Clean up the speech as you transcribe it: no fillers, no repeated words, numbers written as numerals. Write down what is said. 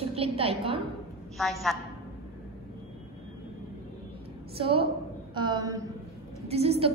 Should click the icon. So this is the